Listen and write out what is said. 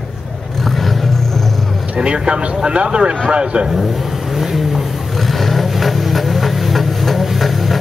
And here comes another Impreza.